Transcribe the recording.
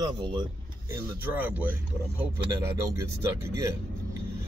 Shovel it in the driveway, but I'm hoping that I don't get stuck again.